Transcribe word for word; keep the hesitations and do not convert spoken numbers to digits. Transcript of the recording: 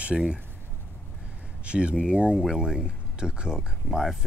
She's more willing to cook my